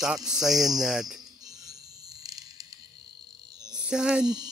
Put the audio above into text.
Stop saying that. Son.